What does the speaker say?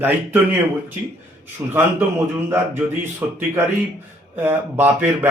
দায়িত্ব নিয়ে বলছি, সুকান্ত মজুমদার যদি সত্যিকারই বাপের।